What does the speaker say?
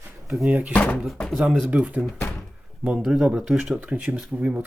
Pewnie jakiś tam zamysł był w tym mądry. Dobra, tu jeszcze odkręcimy, spróbujemy.